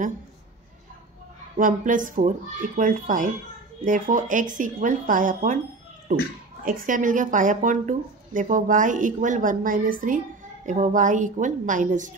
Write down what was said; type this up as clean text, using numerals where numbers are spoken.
1 plus 4 equal 5, therefore x equal 5 upon 2. X क्या मिल गया? 5 upon 2. Therefore y equal 1 minus 3, therefore y equal minus 2.